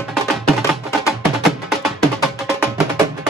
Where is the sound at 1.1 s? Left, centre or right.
Centre.